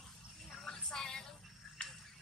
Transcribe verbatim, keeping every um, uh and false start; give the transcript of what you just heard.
Nama saya.